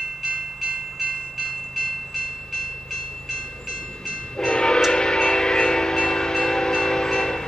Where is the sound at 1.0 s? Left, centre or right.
Centre.